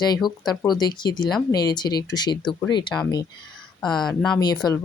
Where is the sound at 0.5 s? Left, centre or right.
Centre.